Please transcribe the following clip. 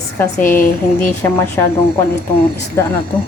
Kasi hindi siya masyadong kwan itong isda na to.